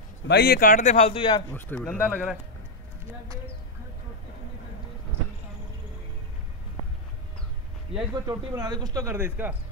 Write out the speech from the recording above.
भाई ये काट दे फालतू यार, गंदा लग रहा है। या इसको चोटी बना दे, कुछ तो कर दे इसका।